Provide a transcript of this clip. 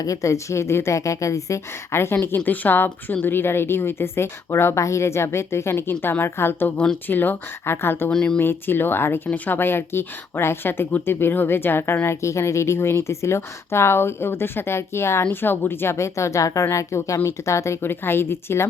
তো সে যেহেতু একা একা দিছে। আর এখানে কিন্তু সব সুন্দরীরা রেডি হইতেছে, ওরাও বাহিরে যাবে। তো এখানে কিন্তু আমার খালতো বোন ছিল আর খালতো বোনের মেয়ে ছিল, আর এখানে সবাই আর কি ওরা একসাথে ঘুরতে বের হবে, যার কারণে আর কি এখানে রেডি হয়ে নিতেছিল। তো ওদের সাথে আর কি আনিশাও বুড়ি যাবে, তো যার কারণে আর কি ওকে আমি একটু তাড়াতাড়ি করে খাইয়ে দিচ্ছিলাম।